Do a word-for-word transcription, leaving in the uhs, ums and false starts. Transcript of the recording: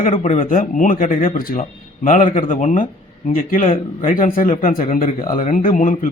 கடுப்பு படிவத்தை மூணு கேட்டகரியாக பிரிச்சுக்கலாம். மேலே இருக்கிறது ஒன்று, இங்கே கீழே right hand side, left hand side ரெண்டு இருக்குது. அதில் ரெண்டு மூணுன்னு ஃபில்.